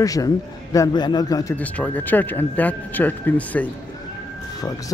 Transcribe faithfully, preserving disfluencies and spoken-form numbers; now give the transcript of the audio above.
Then we are not going to destroy the church, and that church been saved. For example.